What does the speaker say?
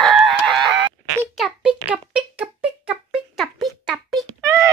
Pika, pika, pika, pika, pika, pika, pika.